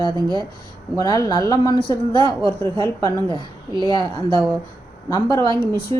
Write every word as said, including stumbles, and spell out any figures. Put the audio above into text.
உங்களால் நல்ல மனசு இருந்தால் ஒருத்தருக்கு ஹெல்ப் பண்ணுங்கள் இல்லையா? அந்த நம்பரை வாங்கி மிஸ்யூஸ்.